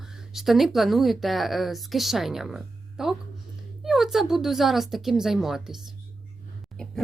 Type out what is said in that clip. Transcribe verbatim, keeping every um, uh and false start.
штани плануєте е, з кишенями. Так? І оце буду зараз таким займатися.